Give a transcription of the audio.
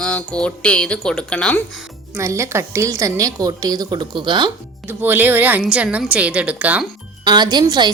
Coat ചെയ്ത് കൊടുക്കണം. നല്ല കട്ടിയിൽ തന്നെ കോട്ട് ചെയ്ത് കൊടുക്കുക. ഇതുപോലെ ഒരു 5 എണ്ണം ചെയ്തെടുക്കാം. ആദ്യം ഫ്രൈ